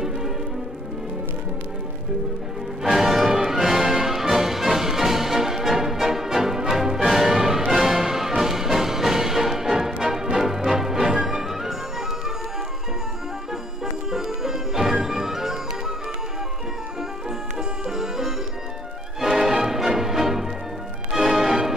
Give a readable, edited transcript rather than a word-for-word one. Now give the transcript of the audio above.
(no speech)